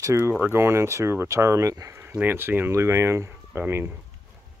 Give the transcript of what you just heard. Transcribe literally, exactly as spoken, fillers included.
Two are going into retirement, Nancy and Luann. I mean,